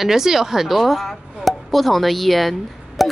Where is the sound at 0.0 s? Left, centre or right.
Centre.